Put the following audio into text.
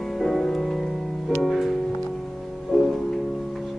(no speech)